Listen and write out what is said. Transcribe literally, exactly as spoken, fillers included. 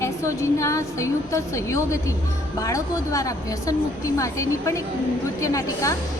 એસઓજીના સંયુક્ત સહયોગથી બાળકો દ્વારા વ્યસન મુક્તિ માટેની પણ એક નૃત્ય નાટિકા.